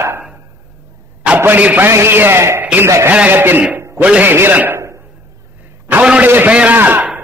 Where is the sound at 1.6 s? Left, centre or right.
Right.